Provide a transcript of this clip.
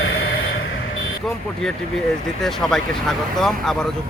Patiya TV এইচডিতে সবাইকে স্বাগতম। আবারও যুক্ত।